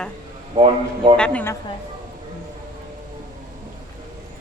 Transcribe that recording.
มณฑล แป๊บหนึ่งนะคะ